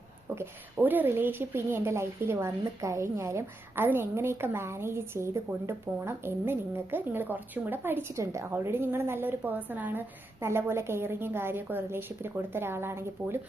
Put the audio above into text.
Okay, ഒരു relationship ഇനി എന്റെ ലൈഫിൽ വന്നു കഴിഞ്ഞാലും അതിനെങ്ങനെയൊക്കെ മാനേജ് ചെയ്ത് കൊണ്ടുപോകണം എന്ന് നിങ്ങൾ കുറച്ചും കൂടെ പഠിച്ചിട്ടുണ്ട്. ഓൾറെഡി നിങ്ങൾ നല്ലൊരു പേഴ്സണാണ്, നല്ലപോലെ കെയറിങ്ങും കാര്യമൊക്കെ റിലേഷൻഷിപ്പിൽ കൊടുത്ത ഒരാളാണെങ്കിൽ പോലും.